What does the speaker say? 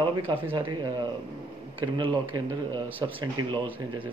अलावा भी काफ़ी सारे क्रिमिनल लॉ के अंदर सब्सटेंटिव लॉज हैं, जैसे।